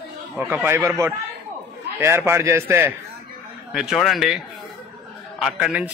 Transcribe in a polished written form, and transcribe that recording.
ఒక fibre boat ఏర్పాటు చేస్తే మీరు చూడండి, అక్కడి నుంచి.